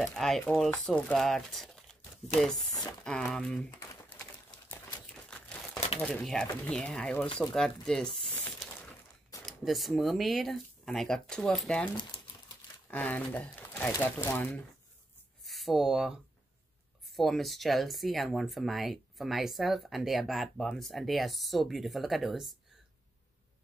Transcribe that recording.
I also got this, what do we have in here? I also got this mermaid, and I got two of them, and I got one for Miss Chelsea and one for myself, and they are bath bombs, and they are so beautiful. Look at those.